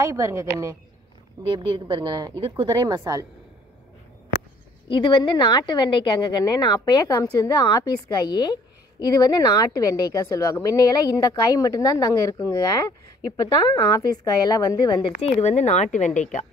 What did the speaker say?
காய் பாருங்க கண்ணு, இது எப்படி இருக்கு பாருங்க. இது குதிரை மசால். இது வந்து நாட்டு வெண்டைக்காங்க கண்ணு. நான் அப்பயே காமிச்சது வந்து ஆஃபீஸ் காய். இது வந்து நாட்டு வெண்டைக்காய் சொல்லுவாங்க. முன்னையெல்லாம் இந்த காய் மட்டும்தான் தாங்க இருக்குங்க. இப்போ தான் ஆஃபீஸ் காயெல்லாம் வந்துருச்சு. இது வந்து நாட்டு வெண்டைக்காய்.